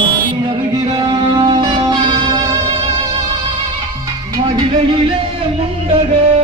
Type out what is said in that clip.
வருகிறார். மகிழையிலே முண்டக.